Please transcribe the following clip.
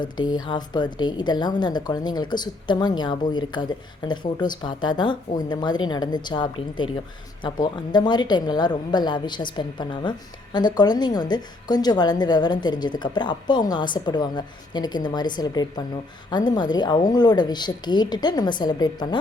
Birthday, half birthday இதெல்லாம் வந்து அந்த குழந்தைங்களுக்கு சுத்தமாக ஞாபகம் இருக்காது. அந்த ஃபோட்டோஸ் பார்த்தா தான் ஓ இந்த மாதிரி நடந்துச்சா அப்படின்னு தெரியும். அப்போது அந்த மாதிரி டைம்லலாம் ரொம்ப லாவிஷாக ஸ்பெண்ட் பண்ணாமல் அந்த குழந்தைங்க வந்து கொஞ்சம் வளர்ந்து விவரம் தெரிஞ்சதுக்கப்புறம் அப்போ அவங்க ஆசைப்படுவாங்க, எனக்கு இந்த மாதிரி செலிப்ரேட் பண்ணணும். அந்த மாதிரி அவங்களோட விஷை கேட்டுட்டு நம்ம செலிப்ரேட் பண்ணால்.